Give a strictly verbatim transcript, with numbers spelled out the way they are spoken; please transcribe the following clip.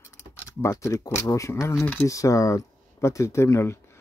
Battery corrosion. I don't know if this uh, battery terminal.